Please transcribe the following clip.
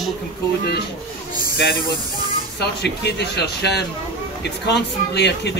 מקום קדוש, that it was such a Kiddush Hashem. It's constantly a Kiddush.